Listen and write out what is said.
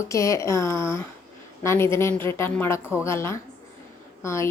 Okay, ನಾನು ಇದನ್ನೇನು return ಮಾಡೋಕ್ಕೆ ಹೋಗಲ್ಲ.